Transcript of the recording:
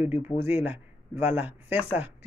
Le déposer là. Voilà, fais ça.